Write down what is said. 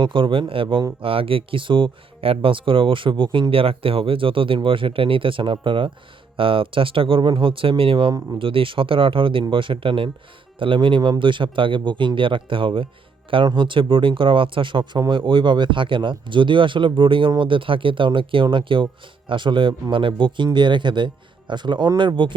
করবেন এবং আগে কিছু অ্যাডভান্স করে অবশ্যই বুকিং দিয়ে রাখতে হবে। যতদিন বয়সেরটা নিতে চান আপনারা চেষ্টা করবেন হচ্ছে মিনিমাম যদি 17-18 দিন বয়সেরটা নেন তাহলে মিনিমাম 2 সপ্তাহ আগে বুকিং দিয়ে রাখতে হবে। কারণ হচ্ছে ব্রুডিং করা বাচ্চা সব সময় ওইভাবে থাকে না, যদিও আসলে ব্রুডিংয়ের মধ্যে থাকে তাহলে কেউ না কেউ আসলে মানে বুকিং দিয়ে রেখে দেয়। আসলে অন্যের বুকিং।